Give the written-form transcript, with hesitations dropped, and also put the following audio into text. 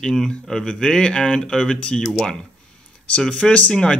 In over there and over T1. So the first thing I